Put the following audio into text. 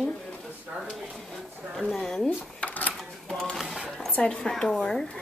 And then outside the front door.